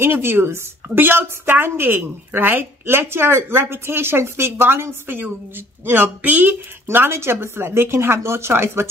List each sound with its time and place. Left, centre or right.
0.0 s a woman's voice: right
6.9 s speech: right